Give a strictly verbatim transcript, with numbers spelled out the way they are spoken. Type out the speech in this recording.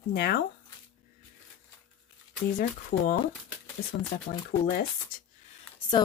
now. These are cool. This one's definitely coolest. So